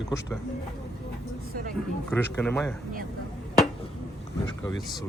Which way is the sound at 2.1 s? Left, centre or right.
Centre.